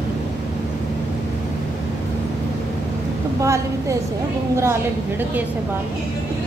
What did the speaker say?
तो बाल भी तो ऐसे हैं, घुंघराले भीड़ के से बाल।